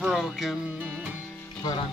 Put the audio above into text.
Broken, but I'm